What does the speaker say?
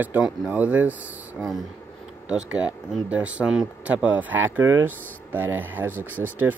Don't know this, those guys, there's some type of hackers that has existed.